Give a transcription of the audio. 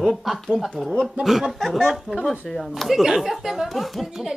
Comment c'est? Tu sais qu'à un certain moment, je te dis la